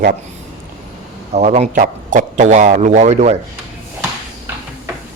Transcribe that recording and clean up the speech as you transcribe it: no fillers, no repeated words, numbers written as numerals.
ครับ เราก็ต้องจับกดตัวรั้วไว้ด้วย